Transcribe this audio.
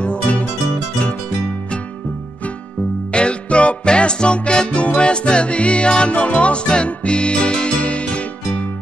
El tropezón que tuve este día no lo sentí.